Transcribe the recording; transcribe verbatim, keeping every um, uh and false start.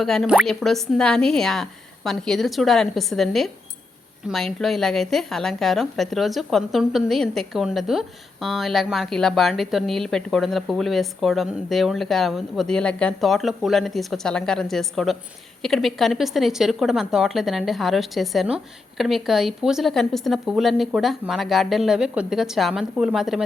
కానీ మళ్ళీ ఎప్పుడు వస్తుందా అని మనకి ఎదురు చూడాలనిపిస్తుందండి. మా ఇంట్లో ఇలాగైతే అలంకారం ప్రతిరోజు కొంత ఉంటుంది, ఇంత ఎక్కువ ఉండదు. ఇలాగ మనకి ఇలా బాండితో నీళ్ళు పెట్టుకోవడం, అందులో పువ్వులు వేసుకోవడం, దేవుళ్ళకి ఉదయం కానీ తోటలో పూలన్నీ తీసుకొచ్చి అలంకారం చేసుకోవడం. ఇక్కడ మీకు కనిపిస్తున్న ఈ చెరుకు కూడా మన తోటలేదేనండి, హార్వెస్ట్ చేశాను. ఇక్కడ మీకు ఈ పూజలో కనిపిస్తున్న పువ్వులన్నీ కూడా మన గార్డెన్లోవే, కొద్దిగా చామంతి పువ్వులు మాత్రమే.